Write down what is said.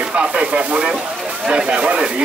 108公分的，来台湾的。